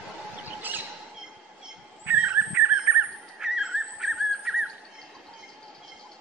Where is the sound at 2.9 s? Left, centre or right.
Right.